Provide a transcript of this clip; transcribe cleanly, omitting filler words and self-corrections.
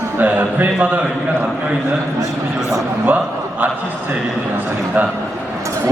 네, 프레임마다 의미가 담겨있는 뮤직비디오 작품과 아티스트에게 드리는 상입니다.